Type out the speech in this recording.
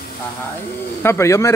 Ajá. No, pero yo me